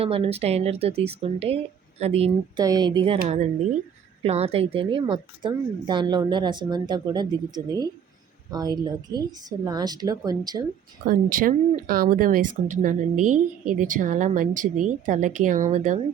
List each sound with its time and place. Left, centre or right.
0.0 s a woman's voice: right
4.2 s a woman's voice: right
11.0 s speech: right